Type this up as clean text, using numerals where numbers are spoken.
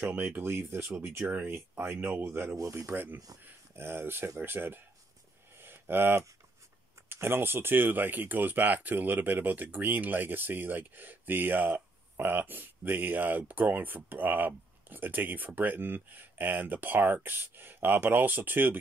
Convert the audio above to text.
May believe this will be Germany. I know that it will be Britain, as Hitler said. And also, too, like, it goes back to a little bit about the green legacy, like the growing for digging for Britain and the parks, but also too,